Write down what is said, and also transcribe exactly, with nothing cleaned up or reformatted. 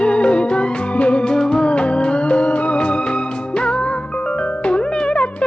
ஏதோ எதுவோ. நான் உன்னிடத்தில்.